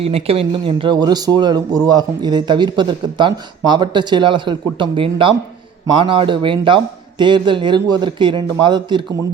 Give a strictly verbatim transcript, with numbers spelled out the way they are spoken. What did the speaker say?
இணைக்க வேண்டும் என்ற ஒரு சூழலும் உருவாகும். இதை தவிர்ப்பதற்குத்தான் மாவட்ட செயலாளர்கள் கூட்டம் வேண்டாம், மாநாடு வேண்டாம், தேர்தல் நெருங்குவதற்கு இரண்டு மாதத்திற்கு முன்பு.